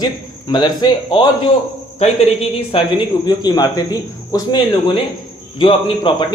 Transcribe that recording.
मदरसे और जो कई तरीके की सार्वजनिक उपयोग की इमारतें थी उसमें इन लोगों ने जो अपनी प्रॉपर्टी।